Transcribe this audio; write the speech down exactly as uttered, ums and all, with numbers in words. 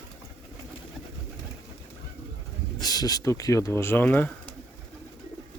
Trzy sztuki odłożone.